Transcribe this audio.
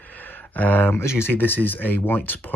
As you can see, this is a white